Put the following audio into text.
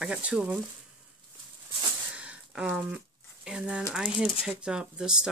I got two of them. And then I had picked up this stuff.